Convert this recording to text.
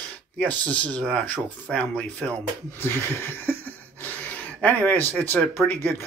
Yes, this is an actual family film. Anyways, it's a pretty good